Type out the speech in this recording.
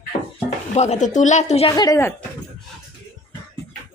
बघ आता तुला तुझ्याकडे जात.